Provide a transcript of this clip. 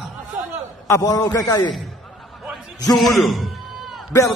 A bola não quer cair. Júlio. Belo.